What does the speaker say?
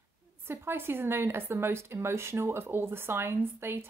So Pisces are known as the most emotional of all the signs. They